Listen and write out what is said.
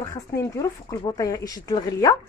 خاصني نديرو فوق البوطيه يشد الغليه.